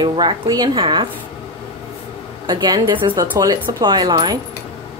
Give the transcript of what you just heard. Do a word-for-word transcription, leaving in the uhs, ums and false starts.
Directly in half. Again, this is the toilet supply line.